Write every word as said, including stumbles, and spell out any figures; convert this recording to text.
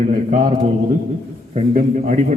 Car போகுது, ரெண்டும் அடிபட்டு.